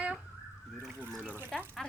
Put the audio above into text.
ഇതിനെ കൊള്ളൂലടാ.